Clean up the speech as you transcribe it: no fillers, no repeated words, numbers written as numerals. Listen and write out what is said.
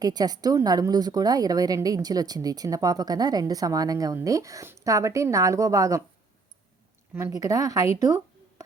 Chest నడుము loose కూడా 22 ఇంచులు వచ్చింది. చిన్న పాప కదా, రెండు సమానంగా ఉంది కాబట్టి నాలుగో భాగం మనకి ఇక్కడ హైటు.